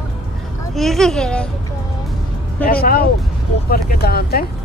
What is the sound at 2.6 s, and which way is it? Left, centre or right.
Speech, left.